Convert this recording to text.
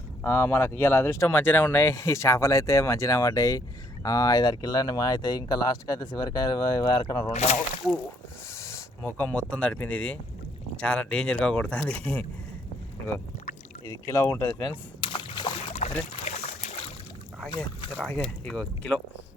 మనకు ఇలా అదృష్టం మంచిగానే ఉన్నాయి. ఈ చేపలు అయితే మంచిగానే పడ్డాయి. 5-6 కిలోని మా అయితే. ఇంకా లాస్ట్కి అయితే చివరికాయ వరకన్నా రెండు ముఖం మొత్తం తడిపింది. ఇది చాలా డేంజర్గా కొడుతుంది. ఇగో ఇది కిలో ఉంటుంది ఫ్రెండ్స్. అరే ఆగే ఆగే, ఇగో కిలో.